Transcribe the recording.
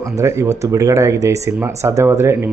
ಅಂದರೆ ಇವತ್ತು ಬಿಡುಗಡೆ ಆಗಿದೆ ಈ ಸಿನಿಮಾ. ಸಾಧ್ಯವಾದರೆ ನಿಮ್ಮ.